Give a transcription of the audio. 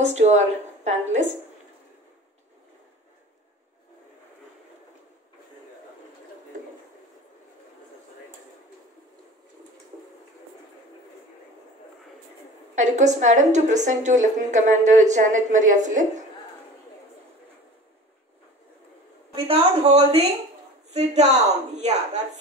To our panelists. I request Madam to present to Lieutenant Commander Janet Maria Philip. Without holding, sit down. Yeah, that's